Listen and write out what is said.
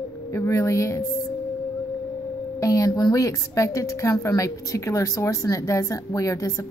It really is. And when we expect it to come from a particular source and it doesn't, we are disappointed.